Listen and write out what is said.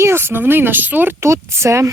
І основний наш сорт тут це